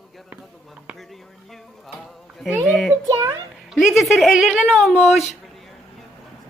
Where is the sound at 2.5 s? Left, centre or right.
Centre.